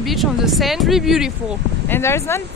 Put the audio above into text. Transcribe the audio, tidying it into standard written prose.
Beach on the sand, really beautiful, and there's not